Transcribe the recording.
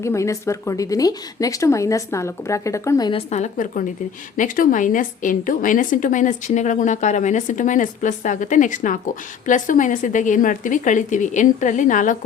Minus ಬರ್ಕೊಂಡಿದ್ದೀನಿ. Next -4, bracket ಹಾಕೊಂಡು -4 ಬರ್ಕೊಂಡಿದ್ದೀನಿ. Next -8, minus into minus, ಚಿಹ್ನೆಗಳ ಗುಣಾಕಾರ, minus into minus plus ಆಗುತ್ತೆ. Next 4, plus minus ಇದ್ದಾಗ ಏನು ಮಾಡ್ತೀವಿ? ಕಳಿತೀವಿ. 8ರಲ್ಲಿ 4.